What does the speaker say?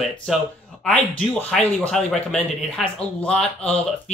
it. So I do highly, highly recommend it. It has a lot of